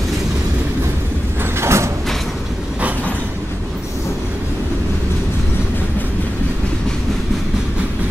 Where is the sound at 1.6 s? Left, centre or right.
Right.